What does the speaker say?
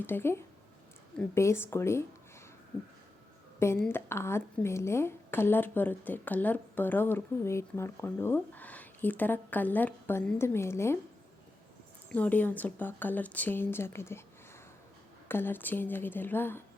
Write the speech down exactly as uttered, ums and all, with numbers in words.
ನೀಟಾಗಿ ಬೇಯಿಸ್ಕೊಳ್ಳಿ. ಬೆಂದು ಆದಮೇಲೆ ಕಲರ್ ಬರುತ್ತೆ. ಕಲರ್ ಬರೋವರೆಗೂ ವೆಯ್ಟ್ ಮಾಡಿಕೊಂಡು ಈ ಥರ ಕಲರ್ ಬಂದ ಮೇಲೆ ನೋಡಿ, ಒಂದು ಸ್ವಲ್ಪ ಕಲರ್ ಚೇಂಜ್ ಆಗಿದೆ. ಕಲರ್ ಚೇಂಜ್ ಆಗಿದೆ ಅಲ್ವಾ?